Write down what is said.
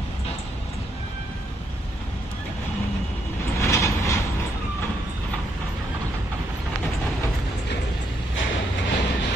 (no speech)